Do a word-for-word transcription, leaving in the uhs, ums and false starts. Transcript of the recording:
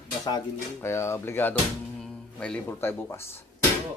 Basagin yun. Kaya obligadong may libro tayo bukas. Oo.